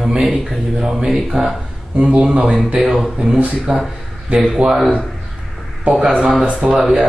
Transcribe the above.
Latinoamérica y Iberoamérica, un boom noventero de música, del cual pocas bandas todavía.